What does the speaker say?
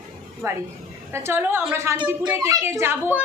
বাড়ি। তা চলো আমরা শান্তিপুরে কে কে যাবো।